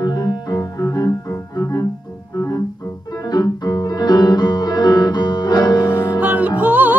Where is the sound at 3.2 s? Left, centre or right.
Left.